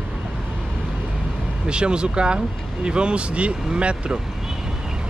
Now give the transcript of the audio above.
Deixamos o carro e vamos de metro.